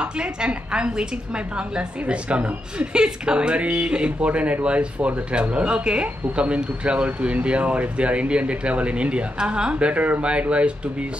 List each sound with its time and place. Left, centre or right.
0.0 s a woman's voice: right